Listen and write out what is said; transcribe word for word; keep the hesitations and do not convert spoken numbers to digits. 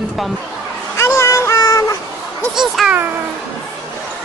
Pam Ano yan? Um, this is, uh,